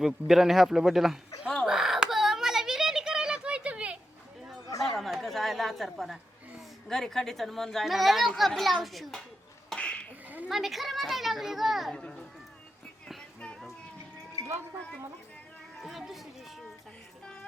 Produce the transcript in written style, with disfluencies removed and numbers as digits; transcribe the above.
बिर्याणी आहे आपल्या बड्डेला. हो. बाबा, मला बिर्याणी करायलाच व्हायचं मी. बघा मग कसं आहे लाचरपणा, घरी खडीचं मन जायला. मला लोक ब्लाऊज शिवतो. मम्मी खरं म्हणायला लागली ग. ब्लाऊज मला. दुसरी दिवशी सांगते.